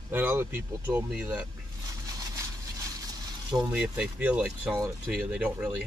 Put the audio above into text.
Then other people told me that it's only if they feel like selling it to you. They don't really